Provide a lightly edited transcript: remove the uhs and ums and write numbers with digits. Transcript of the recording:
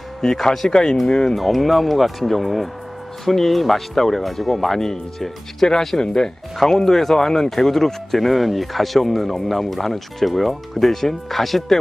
이 가시가 있는 엄나무 같은 경우 순이 맛있다고 그래가지고 많이 이제 식재를 하시는데, 강원도에서 하는 개구두릅 축제는 이 가시 없는 엄나무로 하는 축제고요. 그 대신 가시